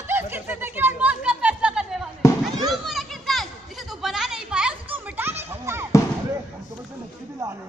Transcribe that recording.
उसकी जिंदगी और मौत का फैसला करने वाले। अरे ओ मूर्ख इंसान, जिसे तू बना नहीं पाया उसे तू मिटा नहीं सकता है। अरे हम तो बस मुक्ति दिला रहे।